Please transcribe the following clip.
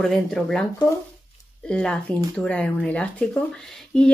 Por dentro blanco, la cintura es un elástico y